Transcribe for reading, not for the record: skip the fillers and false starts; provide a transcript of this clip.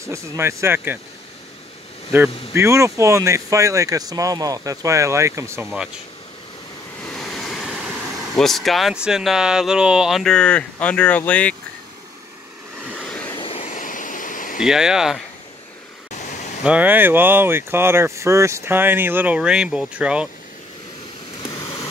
This is my second. They're beautiful and they fight like a smallmouth. That's why I like them so much. Wisconsin, little under a lake. Yeah. All right, well, we caught our first tiny little rainbow trout.